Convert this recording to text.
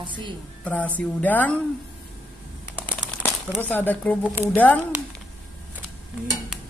Terasi udang. Terus ada kerupuk udang.